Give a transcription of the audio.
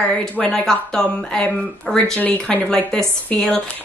When I got them originally, kind of like this feel.